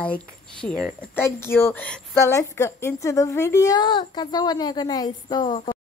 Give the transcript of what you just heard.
Like, share. Thank you. So let's go into the video, 'cause I wanna go nice though.